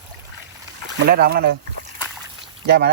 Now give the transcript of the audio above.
มันแล้วดำนั่นเลย ยายมา